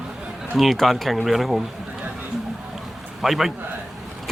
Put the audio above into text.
นี่การแข่งเรือนะครับผม ไปไป。